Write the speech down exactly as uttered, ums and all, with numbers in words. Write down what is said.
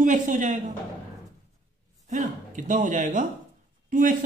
X हो जाएगा, है ना, कितना हो जाएगा, टू एक्स।